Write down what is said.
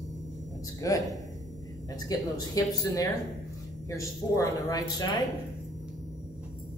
That's good. That's getting those hips in there. Here's 4 on the right side.